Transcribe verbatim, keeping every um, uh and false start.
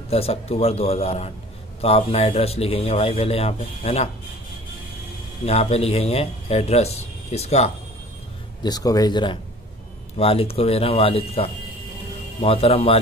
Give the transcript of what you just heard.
दस अक्टूबर दो हज़ार आठ। तो आप अपना एड्रेस लिखेंगे भाई पहले यहाँ पे, है ना। यहाँ पे लिखेंगे एड्रेस किसका, जिसको भेज रहे हैं, वालिद को भेज रहे हैं, वालिद का, मोहतरम वालिद।